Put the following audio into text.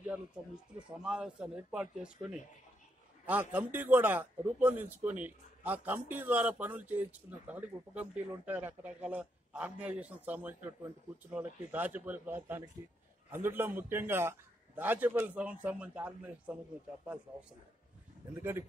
సంబంధించిన సమావేశాన్ని ఏర్పాటు చేసుకొని ఆ కమిటీ కూడా రూపొందించుకొని ఆ కమిటీ ద్వారా పనులు చేయించుకున్న దానికి ఉప కమిటీలు ఉంటాయి. రకరకాల ఆర్గనైజేషన్ సంబంధించినటువంటి కూర్చున్న వాళ్ళకి దాచేపల్లి ప్రాంతానికి, అందులో ముఖ్యంగా దాచేపల్లి సంబంధించి ఆర్గనైజేషన్ సంబంధించి చెప్పాల్సిన అవసరం లేదు. ఎందుకంటే.